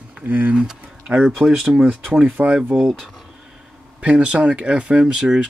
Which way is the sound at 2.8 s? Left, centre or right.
Centre.